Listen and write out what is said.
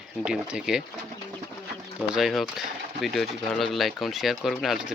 ডিম থেকে। তো যাই হোক, ভিডিওটি ভালো লাগলে like, comment, share করবেন। আর যদি